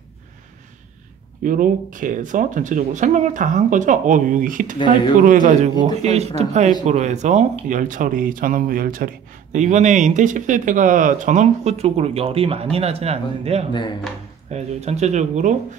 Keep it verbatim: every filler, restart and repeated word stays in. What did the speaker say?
요렇게 해서 전체적으로 설명을 다 한 거죠. 어, 여기 heat pipe로 네, 여기 해가지고 heat heat pipe랑 heat pipe로 해서 열 처리, 전원부 열 처리. 이번에 인텔 십 세대가 전원부 쪽으로 열이 많이 나지는 않는데요. 네. 그래가지고 전체적으로.